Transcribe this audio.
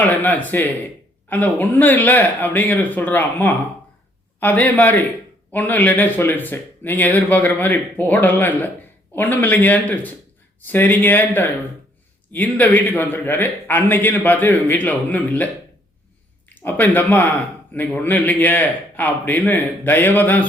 என்னாச்சு, அந்த ஒன்றும் இல்லை அப்படிங்கிற சொல்கிற அம்மா அதே மாதிரி ஒன்றும் இல்லைன்னே சொல்லிடுச்சு. நீங்கள் எதிர்பார்க்குற மாதிரி போடலாம் இல்லை, ஒன்றும் இல்லைங்கன்ட்டுருச்சு. சரிங்கன்ட்டார் இவர். இந்த வீட்டுக்கு வந்திருக்காரு. அன்னைக்குன்னு பார்த்து இவங்க வீட்டில் ஒன்றும் இல்லை. அப்போ இந்த அம்மா இன்னைக்கு ஒன்றும் இல்லைங்க அப்படின்னு தயவை தான்.